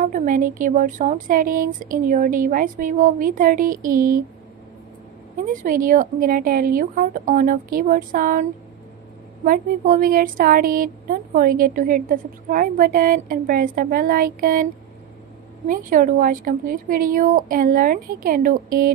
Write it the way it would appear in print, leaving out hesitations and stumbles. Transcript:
How to manage keyboard sound settings in your device Vivo V30e. In this video, I'm gonna tell you how to on off keyboard sound. But before we get started, don't forget to hit the subscribe button and press the bell icon. Make sure to watch complete video and learn how you can do it.